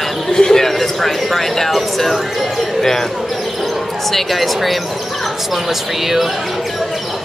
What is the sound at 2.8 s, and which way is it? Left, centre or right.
Speech, centre.